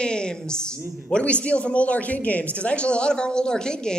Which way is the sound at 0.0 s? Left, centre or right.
Centre.